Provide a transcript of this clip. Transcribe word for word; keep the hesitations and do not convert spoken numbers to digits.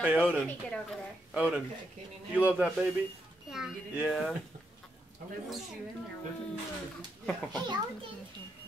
Hey, Odin. Get over there. Odin, you love that baby? Yeah. Yeah. They want you in there. Hey, Odin.